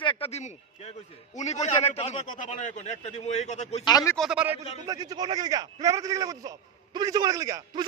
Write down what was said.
একটা দিমু। কে কইছে? উনি কইছেন একটা দিমু। কথা বানায় এখন একটা দিমু, এই কথা কইছি। আমি কথা বানাই কইছি, তোমরা কিছু করো না গেলিগা? তুমি আমার কিছু গেলে কইতেছো, তুমি কিছু করো না গেলিগা? তুমি।